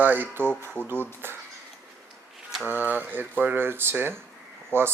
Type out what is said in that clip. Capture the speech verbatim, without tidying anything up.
ইতো ফুদুদ। এরপরে রয়েছে।